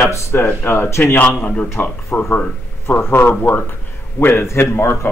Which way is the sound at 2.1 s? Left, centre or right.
Left.